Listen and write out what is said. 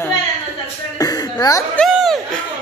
¡Espérate!